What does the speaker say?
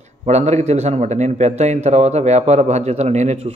వాళ్ళందరికీ తెలుసు అనమాట, నేను పెద్ద అయిన తర్వాత వ్యాపార బాధ్యతలు నేనే చూసుకుంటాను.